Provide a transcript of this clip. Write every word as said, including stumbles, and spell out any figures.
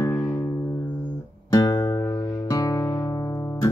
(no speech)